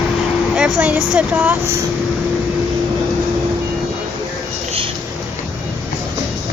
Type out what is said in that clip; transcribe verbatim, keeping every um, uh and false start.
Airplane just took off.